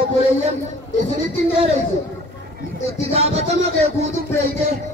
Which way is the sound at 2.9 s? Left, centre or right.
Right.